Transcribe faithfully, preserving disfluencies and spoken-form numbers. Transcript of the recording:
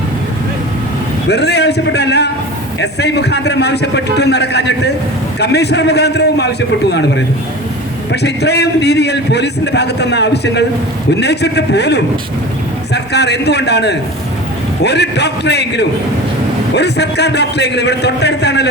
വെറുതെ ആവശ്യപ്പെട്ടല്ല, S I മുഖാന്തരം ആവശ്യപ്പെട്ടിട്ടും നടക്കാഞ്ഞിട്ട് commissioner മുഖാന്തരവും ആവശ്യപ്പെട്ടു എന്നാണ് പറയുന്നത്. പക്ഷെ ഇത്രയും രീതിയിൽ പോലീസിന്റെ ഭാഗത്തുനിന്ന് ആവശ്യങ്ങൾ ഉന്നയിച്ചിട്ട് പോലും സർക്കാർ എന്തുകൊണ്ടാണ് ഒരു ഡോക്ടറെയെങ്കിലും, ഒരു സർക്കാർ ഡോക്ടറെയെങ്കിലും, ഇവിടെ തൊട്ടടുത്താണല്ലോ.